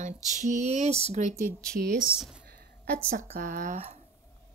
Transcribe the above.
Cheese, grated cheese, at saka